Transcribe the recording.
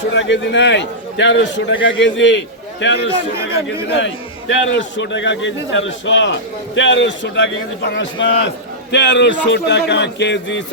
টাকা কেজি নাই, 1300 টাকা কেজি, 1300 টাকা কেজি নাই, 1300 টাকা কেজি, 1300, 1300 টাকা কেজি পাঙাশ মাছ, 1300 টাকা কেজি।